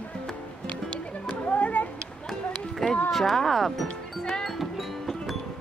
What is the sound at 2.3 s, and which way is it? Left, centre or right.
Run, centre.